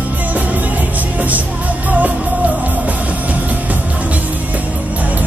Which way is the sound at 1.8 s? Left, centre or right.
Right.